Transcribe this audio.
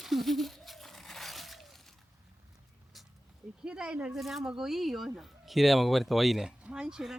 খিরাই না জানি আমাকে ই হয় না। খিরে আমাকে বাড়িতে হয় না। মানুষেরা।